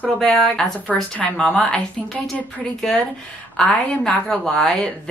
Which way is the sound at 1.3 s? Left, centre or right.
Centre.